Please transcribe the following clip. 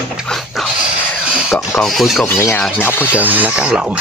Còn con cuối cùng cả nhà nhóc hết trơn, nó cắn lộn.